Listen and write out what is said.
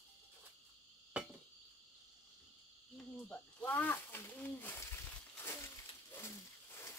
Bận quá.